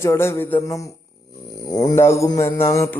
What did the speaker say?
വിതരണം ഉണ്ടാകുമെന്നാണ്.